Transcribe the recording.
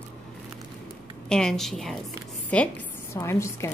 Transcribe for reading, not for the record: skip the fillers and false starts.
And she has 6, so I'm just going